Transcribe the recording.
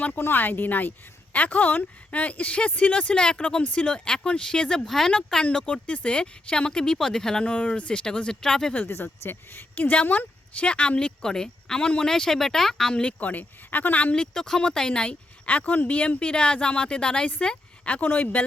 আমার কোনো আইডি নাই। এখন সে ছিল ছিল একরকম ছিল, এখন সে যে ভয়ানক কাণ্ড করতেছে, সে আমাকে বিপদে ফেলানোর চেষ্টা করছে, ট্রাপে ফেলতে চাচ্ছে। কি যেমন সে আমলিগ করে, আমার মনে হয় সে বেটা আমলিগ করে। এখন আমলিগ তো ক্ষমতায় নাই, এখন বিএনপিরা জামাতে দাঁড়াইছে, এখন ওই।